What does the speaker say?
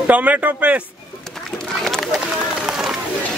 Tomato paste.